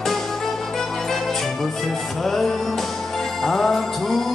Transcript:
Tu me fais faire un tour.